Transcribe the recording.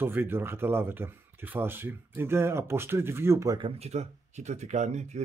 Το βίντεο να καταλάβετε τη φάση. Είναι από street view που έκανε. Κοίτα, κοίτα τι κάνει.